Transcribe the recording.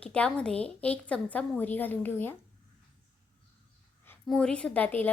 की त्यामध्ये 1 चमचा मोहरी घालून घेऊया. मोहरीसुद्धा तेला.